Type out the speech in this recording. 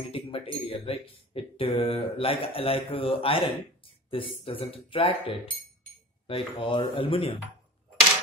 Material, right? It like iron, this doesn't attract it, right? Or aluminum.